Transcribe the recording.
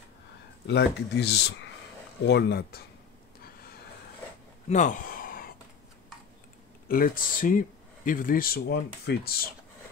Like it is walnut. Now let's see if this one fits.